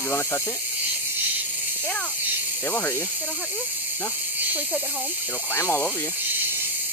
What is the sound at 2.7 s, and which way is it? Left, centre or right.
Speech, left.